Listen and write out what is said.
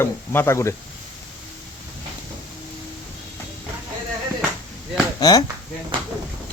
মাথা ঘুরে। হ্যাঁ।